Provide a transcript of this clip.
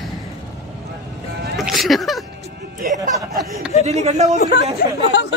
तुझे नहीं करना वो, तुझे।